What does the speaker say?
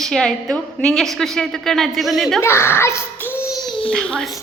ಖುಷಿ ಆಯಿತು. ನಿಂಗೆ ಎಷ್ಟು ಖುಷಿ ಆಯಿತು ಕಣ ಅಜ್ಜಿ ಬಂದಿದ್ದು? ಜಾಸ್ತಿ.